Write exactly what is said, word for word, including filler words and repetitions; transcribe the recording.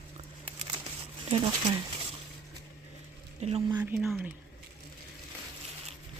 เด็ดออกไป เด็ดลงมาพี่น้องนี่